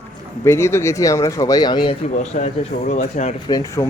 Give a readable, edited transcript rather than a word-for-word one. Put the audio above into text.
বেরিয়ে তো গেছি আমরা সবাই, আমি আছি, বর্ষা আছে, সৌরভ আছে, আর ফ্রেন্ড।